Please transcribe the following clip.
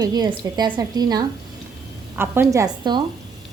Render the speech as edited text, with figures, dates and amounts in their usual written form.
वेगळी असते. त्यासाठी ना आपण जास्त.